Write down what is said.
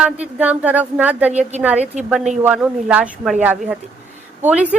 પ્રાંતિજ ગામ તરફના દરિયા કિનારેથી બંને યુવાનોની લાશ મળી આવી હતી. પોલીસે